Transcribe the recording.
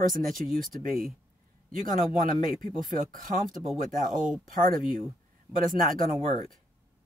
Person that you used to be. You're going to want to make people feel comfortable with that old part of you, but it's not going to work.